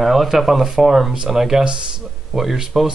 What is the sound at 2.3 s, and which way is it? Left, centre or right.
Speech, centre.